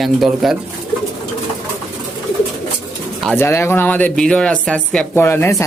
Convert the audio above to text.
দরকার। আর যারা এখন আমাদের ভিডিওটা সাবস্ক্রাইব করা নেই।